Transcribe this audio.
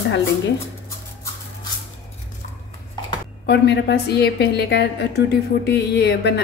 डाल देंगे। और मेरे पास ये पहले का टूटी फूटी ये